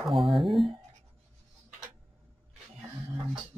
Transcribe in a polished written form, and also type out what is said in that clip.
One. And